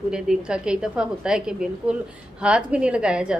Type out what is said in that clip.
पूरे दिन का। कई दफ़ा होता है कि बिल्कुल हाथ भी नहीं लगाया जाता।